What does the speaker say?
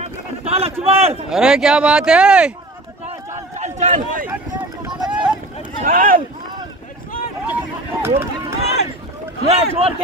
अरे क्या बात है। चल चल चल।